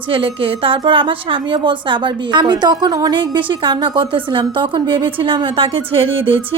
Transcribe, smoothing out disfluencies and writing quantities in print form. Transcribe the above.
ছেলেকে। তারপর আমার স্বামীও বলছে আবার বিয়ে। আমি তখন অনেক বেশি কান্না করতেছিলাম, তখন ভেবেছিলাম তাকে ছেড়িয়ে দিয়েছি।